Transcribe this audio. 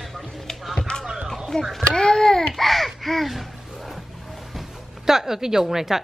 Trời ơi, cái dù này trời.